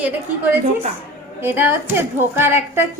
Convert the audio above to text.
এটা কি করেছিস? এটা হচ্ছে ধোকার একটা।